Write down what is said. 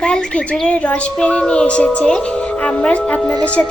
কাল খেজুরের রস পেড়ে নিয়ে এসেছে। আমরা আপনাদের সাথে।